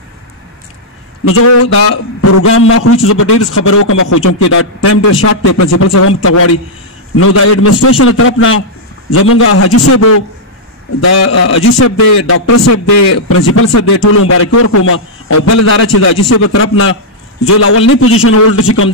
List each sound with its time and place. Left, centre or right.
1.2 s a man's voice: left